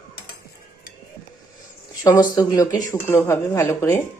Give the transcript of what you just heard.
সমস্তগুলোকে শুকনোভাবে ভালো করে।